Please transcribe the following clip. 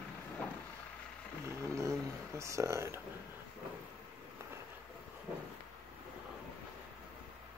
And then this side.